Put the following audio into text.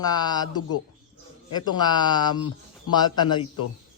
Dugo. Itong Malta na ito.